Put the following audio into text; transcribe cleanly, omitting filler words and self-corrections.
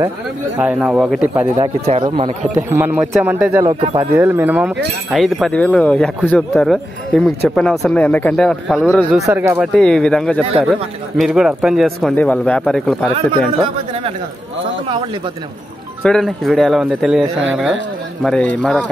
ఆయన 1.10 దాకా ఇచ్చారు మనకైతే. మనం వచ్చామంటే చాలు ఒక 10,000 మినిమం, 5-10 వేలు ఎక్కువ చెప్తారు. ఇది మీకు చెప్పని అవసరం లేదు, ఎందుకంటే పలువురు చూస్తారు కాబట్టి ఈ విధంగా చెప్తారు. మీరు కూడా అర్థం చేసుకోండి వాళ్ళ వ్యాపారికుల పరిస్థితి ఏంటో. చూడండి ఈ వీడియో ఎలా ఉంది తెలియజేసాను కదా. మరి మరొక.